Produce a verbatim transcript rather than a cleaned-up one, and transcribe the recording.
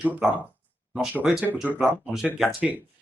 প্রাণ নষ্ট হয়েছে, প্রচুর প্রাণ মানুষের গেছে।